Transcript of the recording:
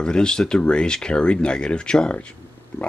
Evidence that the rays carried negative charge.